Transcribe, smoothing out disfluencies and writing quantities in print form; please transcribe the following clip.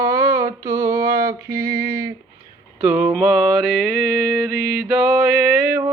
আখি, তোমারে হৃদয়ে।